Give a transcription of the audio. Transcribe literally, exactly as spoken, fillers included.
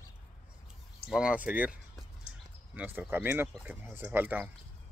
Vamos a seguir nuestro camino porque nos hace falta.